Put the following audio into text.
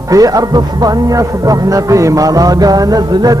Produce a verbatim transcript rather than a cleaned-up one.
في أرض اسبانيا صبحنا في ملاقا نزلت.